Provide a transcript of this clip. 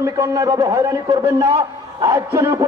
অন্যায়ভাবে হয়রানি করবেন না। একজনের উপর।